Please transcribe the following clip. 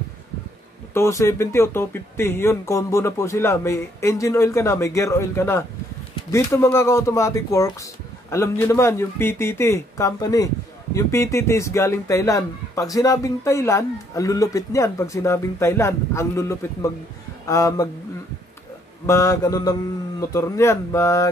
270 o 250. Yun, combo na po sila. May engine oil ka na, may gear oil ka na. Dito mga ka-Automatic Works, alam nyo naman, yung PTT company. Yung PTT is galing Thailand. Pag sinabing Thailand, ang lulupit niyan. Pag sinabing Thailand, ang lulupit mag ano ng motor niyan,